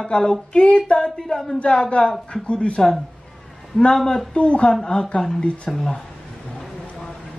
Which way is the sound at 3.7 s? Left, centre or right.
Centre.